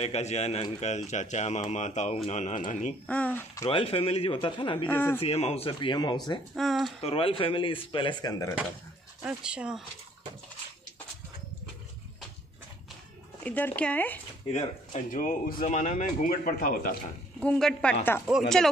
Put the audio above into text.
Cousin, uncle, चाचा, मामा, ताऊ, नाना, नानी। रॉयल फैमिली जो होता था ना, अभी जैसे सीएम हाउस है, पीएम हाउस है, तो रॉयल फैमिली इस पैलेस के अंदर रहता था। अच्छा, इधर क्या है? इधर जो उस जमाना में घूंघट प्रथा होता था। घूंघट प्रथा। चलो।